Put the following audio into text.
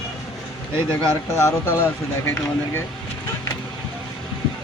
এই দেখো আরেকটা আরো তালা আছে, দেখাই তোমাদেরকে।